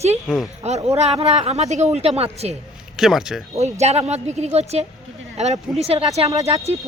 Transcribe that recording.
আবার ওরা আমাদেরকে উল্টে মারছে। কে মারছে? ওই যারা মদ বিক্রি করছে। এবারে পুলিশের কাছে আমরা যাচ্ছি।